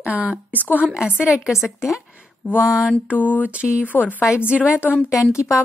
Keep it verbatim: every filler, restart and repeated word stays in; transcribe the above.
इसको हम ऐसे राइट कर सकते हैं, one two three four five zero है तो हम टेन की पावर।